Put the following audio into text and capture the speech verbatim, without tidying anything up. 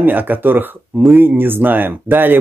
О которых мы не знаем. Далее.